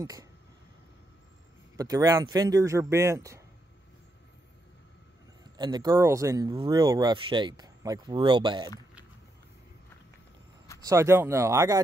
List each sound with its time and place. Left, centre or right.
0.0 s speech: centre
1.8 s speech: centre
5.6 s speech: centre
10.8 s speech: centre